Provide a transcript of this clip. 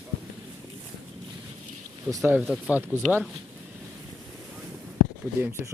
Поставив так фатку зверху. Подивимося, що.